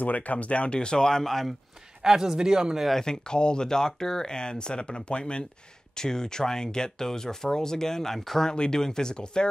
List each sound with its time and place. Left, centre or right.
0.0 s speech: left; by 1.5 s centre
2.0 s speech: centre
3.0 s speech: centre